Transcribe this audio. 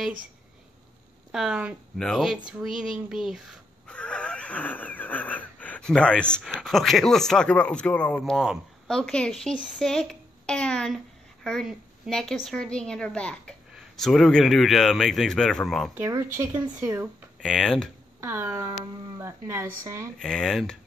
No? It's weeding beef. Nice. Okay, let's talk about what's going on with Mom. Okay, she's sick and her neck is hurting and her back. So what are we going to do to make things better for Mom? Give her chicken soup. And? Medicine. And?